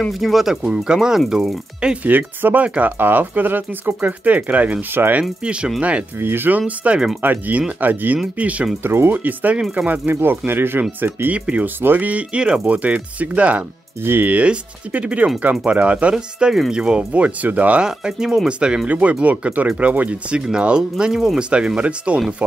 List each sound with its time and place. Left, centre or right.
0.2 s speech: centre
2.0 s speech: right
5.0 s speech: right
5.4 s speech: right
6.1 s speech: right
6.8 s speech: right
8.8 s speech: right
9.1 s speech: right
11.2 s speech: right
11.8 s speech: right
12.1 s speech: right
17.8 s speech: centre
18.9 s speech: right